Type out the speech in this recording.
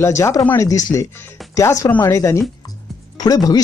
ज्याप्रमाणे दिसले त्याचप्रमाणे त्यांनी पुढे भविष्य.